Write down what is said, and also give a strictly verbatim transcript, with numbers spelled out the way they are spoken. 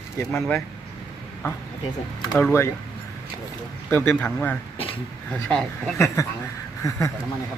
เก็บมันไว้ เอ้า เรารวยอยู่ เติมเต็มถังมา ไม่ใช่ถังแต่น้ำมันนะครับ